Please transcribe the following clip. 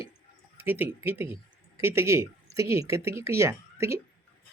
ಕೈ ತೆಗಿ, ಕೈ ತೆಗಿ, ಕೈ ತೆಗಿ, ತೆಗಿ, ಕೈ ತೆಗಿ, ಕೈಯ ತೆಗಿ.